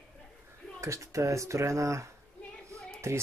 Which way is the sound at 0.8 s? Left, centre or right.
Right.